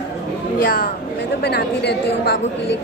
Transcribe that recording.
या मैं तो बनाती रहती हूँ बाबू के लिए।